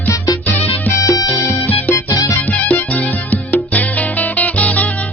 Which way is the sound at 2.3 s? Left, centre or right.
Left.